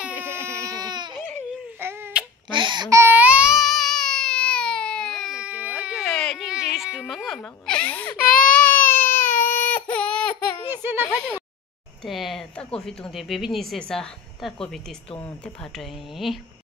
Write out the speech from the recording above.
དེ་ད་ཀོ་ཧྥི་བཏུང་དེ་བེ་བི་གཉིད་སད་ས། ད་ཀོ་ཧྥི་ཏིས་བཏུང་དེ་ཕར་འགྲོ་ཡིན།